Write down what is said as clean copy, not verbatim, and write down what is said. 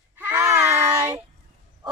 Hi.